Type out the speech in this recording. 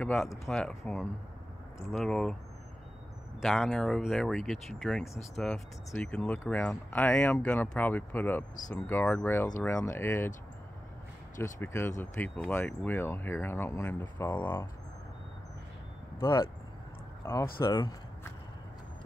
About the platform, the little diner over there where you get your drinks and stuff so you can look around. I am gonna probably put up some guardrails around the edge just because of people like Will here. I don't want him to fall off. But also,